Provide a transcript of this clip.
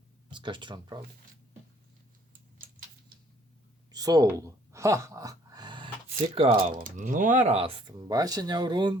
Скажіть рун правду. Соуло. Ха-ха. Цікаво. Ну, гаразд. Бачення рун.